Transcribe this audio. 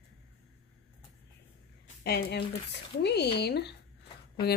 And in between, we're going